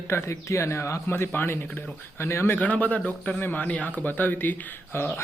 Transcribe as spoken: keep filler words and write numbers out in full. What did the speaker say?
ઠીક થઈ અને આંખમાંથી પાણી નીકળેલું અને અમે ઘણા બધા ડૉક્ટરને માની આંખ બતાવી હતી. અ,